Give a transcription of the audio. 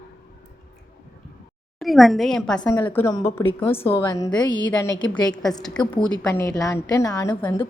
பூரி வந்து என் பசங்களுக்கு ரொம்ப பிடிக்கும். ஸோ வந்து ஈத் அன்னைக்கு பிரேக்ஃபாஸ்ட்டுக்கு பூரி பண்ணிடலான்ட்டு நானும் வந்து.